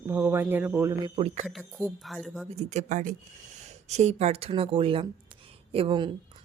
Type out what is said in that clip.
ভগবান যেন পৌলমী পরীক্ষাটা খুব ভালোভাবে দিতে পারে সেই প্রার্থনা করলাম এবং।